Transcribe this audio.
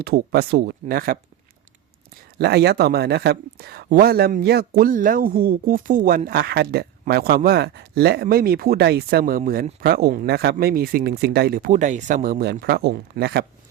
ถูกประสูตินะครับ และอายะต่อมานะครับ ولم يكن له كفوا أحد หมายความว่าและไม่มีผู้ใดเสมอเหมือนพระองค์นะครับ ไม่มีสิ่งหนึ่งสิ่งใดหรือผู้ใดเสมอเหมือนพระองค์นะครับ